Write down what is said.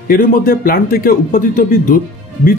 এর মধ্যে প্ল্যান্ট থেকে উৎপাদিত বিদ্যুৎ।